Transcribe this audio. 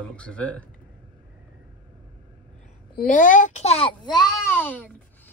The looks of it. Look at them.